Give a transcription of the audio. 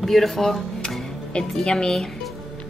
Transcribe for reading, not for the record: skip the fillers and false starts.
Beautiful. It's yummy.